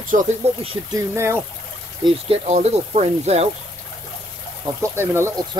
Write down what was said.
So I think what we should do now is get our little friends out. I've got them in a little